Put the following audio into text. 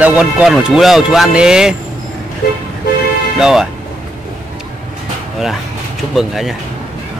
Đâu con của chú đâu, chú ăn đi. Đâu rồi? Rồi là chúc mừng cả nhà.